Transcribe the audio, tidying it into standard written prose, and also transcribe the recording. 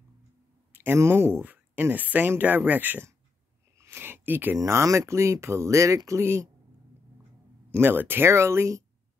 and move in the same direction, economically, politically, militarily.